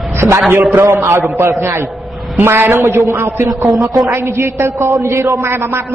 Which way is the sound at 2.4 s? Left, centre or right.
Right.